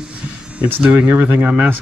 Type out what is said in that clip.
It's doing everything I'm asking.